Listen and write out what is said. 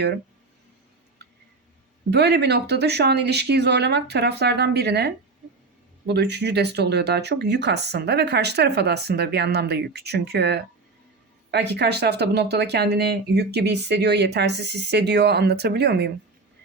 Böyle bir noktada şu an ilişkiyi zorlamak taraflardan birine, bu da üçüncü deste oluyor daha çok, yük aslında ve karşı tarafa da aslında bir anlamda yük. Çünkü belki karşı tarafta bu noktada kendini yük gibi hissediyor, yetersiz hissediyor. Anlatabiliyor muyum?